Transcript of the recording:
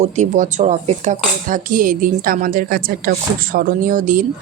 প্রতি বছর অপেক্ষা করে থাকি। এই দিনটা আমাদের কাছে একটা খুব স্মরণীয় দিন।